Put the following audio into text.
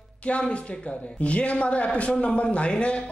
क्या मिस्टेक कर रहे हैं। ये हमारा एपिसोड नंबर 9 है।